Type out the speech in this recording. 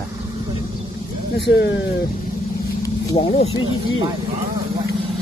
那是网络学习机。